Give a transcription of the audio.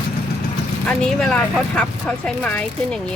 อันนี้เวลาเขาทับเขาใช้ไม้ขึ้นอย่างนี้